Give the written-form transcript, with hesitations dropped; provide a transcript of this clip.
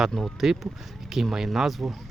Типу, який має назву.